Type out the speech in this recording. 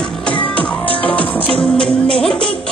जो मन्ने।